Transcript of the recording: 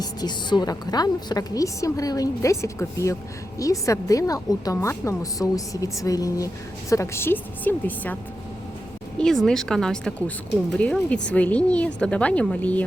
240 грамів, 48 гривень 10 копійок. І сардина у томатному соусі від своєї лінії 46,70. І знижка на ось таку скумбрію від своєї лінії з додаванням олії.